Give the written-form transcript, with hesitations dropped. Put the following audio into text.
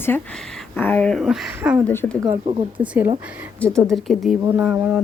আর আমাদের সাথে গল্প করতেছিল যে তোদেরকে দিব না, আমার।